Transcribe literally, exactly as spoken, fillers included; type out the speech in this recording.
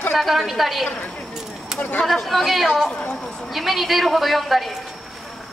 ながら見たり、はだしのゲンを夢に出るほど読んだり。